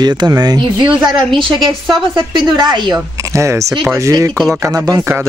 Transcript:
Também. Envia os araminhos, cheguei só você pendurar aí, ó. É, você gente, pode colocar na bancada.